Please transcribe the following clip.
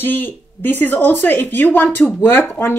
This is also if you want to work on